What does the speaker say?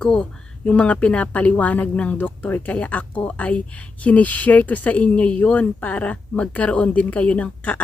Ko yung mga pinapaliwanag ng doktor. Kaya ako ay sinishare ko sa inyo yon para magkaroon din kayo ng